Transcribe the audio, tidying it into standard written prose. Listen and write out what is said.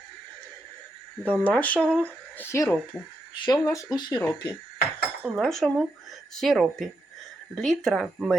До нашого сиропу. Що в нас у сиропі? У нашому сиропі літра.